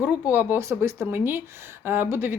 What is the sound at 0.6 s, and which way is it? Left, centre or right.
Speech, right.